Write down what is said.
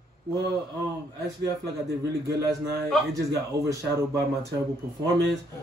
Well, actually, I feel like I did really good last night. It just got overshadowed by my terrible performance.